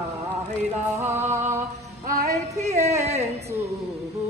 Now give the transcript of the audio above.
来天主。